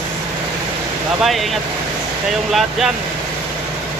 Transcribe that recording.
Bye bye, ingat kayong lahat dyan.